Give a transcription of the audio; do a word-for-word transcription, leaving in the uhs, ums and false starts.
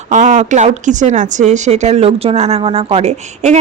Cloud kitchen আছে, সেটার লোকজন আনাগোনা করে। এখানে।